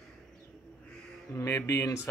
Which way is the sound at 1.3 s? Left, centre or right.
Left.